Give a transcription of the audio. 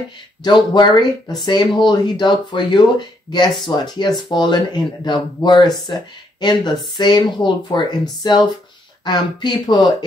Don't worry, the same hole he dug for you, guess what? He has fallen in the worst, in the same hole for himself. People.